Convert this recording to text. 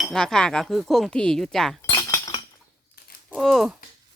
ราคาก็คือคงที่อยู่จ้ะ โอ้